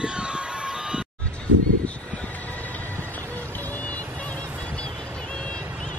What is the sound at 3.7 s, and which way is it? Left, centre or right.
Music, left.